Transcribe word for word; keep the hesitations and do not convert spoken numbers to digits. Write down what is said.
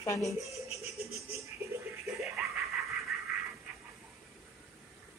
Funny.